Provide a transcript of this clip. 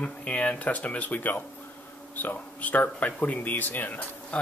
And test them as we go. So start by putting these in.